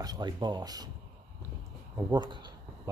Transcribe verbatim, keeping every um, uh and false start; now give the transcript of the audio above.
I bought a work.